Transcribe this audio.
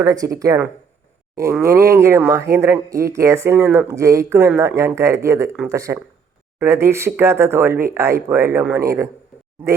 ചിരിക്കുകയാണ്. എങ്ങനെയെങ്കിലും മഹേന്ദ്രൻ ഈ കേസിൽ നിന്നും ജയിക്കുമെന്നാണ് ഞാൻ കരുതിയത് മുത്തശ്ശൻ. പ്രതീക്ഷിക്കാത്ത തോൽവി ആയിപ്പോയല്ലോ മോനെ ഇത്.